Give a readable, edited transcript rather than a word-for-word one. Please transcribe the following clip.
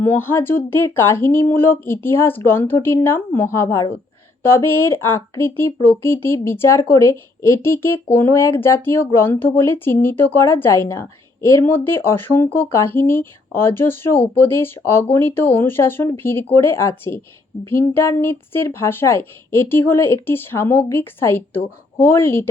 মহাযুদ্ধের কাহিনীমূলক ইতিহাস গ্রন্থটির নাম মহাভারত। তবে এর আকৃতি প্রকৃতি বিচার করে এটিকে কোনো এক জাতীয় গ্রন্থ বলে চিহ্নিত করা যায় না। এর মধ্যে অসংখ্য কাহিনী, অজস্র উপদেশ, অগণিত অনুশাসন ভিড় করে আছে। ভিন্টারনিৎসের ভাষায় এটি হলো একটি সামগ্রিক সাহিত্য, হোল।